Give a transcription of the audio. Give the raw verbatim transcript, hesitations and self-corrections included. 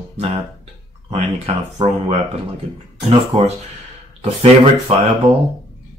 net or any kind of thrown weapon like it. And of course, the favorite fireball.